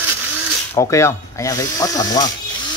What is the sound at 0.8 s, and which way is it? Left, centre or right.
Speech, centre.